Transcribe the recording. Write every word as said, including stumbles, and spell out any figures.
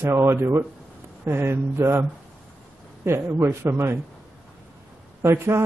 How I do it, and um, yeah, it works for me. Okay.